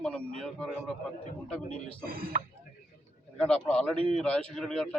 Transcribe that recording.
మనం నియోజకవర్గంలో ప్రతి గుంటకు నీళ్ళు ఇస్తాం. ఎందుకంటే అప్పుడు ఆల్రెడీ రాజశేఖర రెడ్డి గారి.